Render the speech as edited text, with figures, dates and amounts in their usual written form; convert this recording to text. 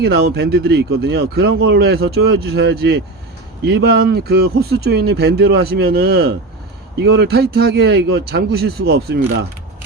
나온 밴드들이 있거든요. 그런 걸로 해서 조여 주셔야지, 일반 그 호스 조이는 밴드로 하시면은 이거를 타이트하게 이거 잠그실 수가 없습니다.